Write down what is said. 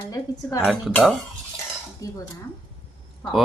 কিছু আর একটু দাও। দিব না।